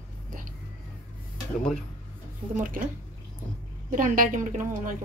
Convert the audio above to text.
ഇത് മുറിക്കണം. ഇത് രണ്ടാക്കി മുറിക്കണം, മൂന്നാക്കി.